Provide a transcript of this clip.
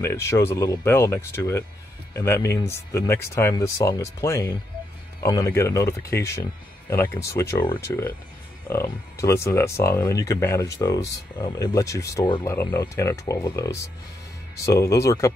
It shows a little bell next to it, and that means the next time this song is playing, I'm going to get a notification and I can switch over to it to listen to that song. And then you can manage those. It lets you store, I don't know, 10 or 12 of those. So those are a couple.